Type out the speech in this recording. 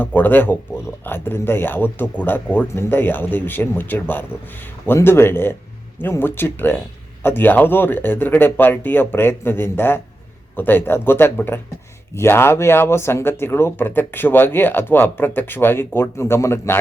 ಕೊಡದೆ ಹೋಗ್ಬೋದು. ಆದ್ದರಿಂದ ಯಾವತ್ತೂ ಕೂಡ ಕೋರ್ಟ್ನಿಂದ ಯಾವುದೇ ವಿಷಯ ಮುಚ್ಚಿಡಬಾರ್ದು. ಒಂದು ವೇಳೆ ನೀವು ಮುಚ್ಚಿಟ್ಟರೆ ಅದು ಯಾವುದೋ ಎದುರುಗಡೆ ಪಾರ್ಟಿಯ ಪ್ರಯತ್ನದಿಂದ ಗೊತ್ತಾಯ್ತಾ, ಅದು ಗೊತ್ತಾಗ್ಬಿಟ್ರೆ ಯಾವ್ಯಾವ ಸಂಗತಿಗಳು ಪ್ರತ್ಯಕ್ಷವಾಗಿ ಅಥವಾ ಅಪ್ರತ್ಯಕ್ಷವಾಗಿ ಕೋರ್ಟಿನ ಗಮನಕ್ಕೆ.